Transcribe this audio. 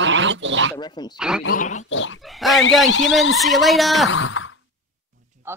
That's a reference Scooby-Doo. I'm going, humans. See you later!